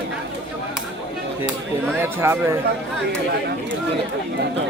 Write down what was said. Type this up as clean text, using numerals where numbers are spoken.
เตะมาแน่ชาร์ปเลย